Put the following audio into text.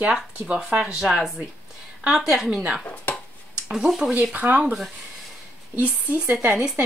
Carte qui va faire jaser. En terminant, vous pourriez prendre ici, cette année, c'est